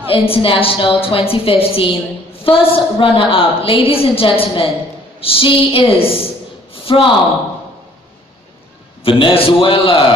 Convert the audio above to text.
International 2015 first runner-up, ladies and gentlemen, she is from Venezuela.